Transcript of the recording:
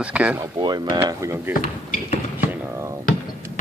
This kid. My boy, man. We gonna get Trina.